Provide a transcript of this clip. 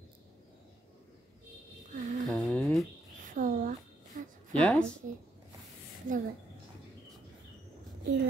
Okay. 4 Yes. 5, 7.